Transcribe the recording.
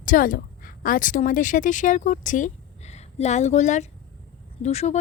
চলো আজ তোমাদের সাথে শেয়ার করছি লালগোলার 200।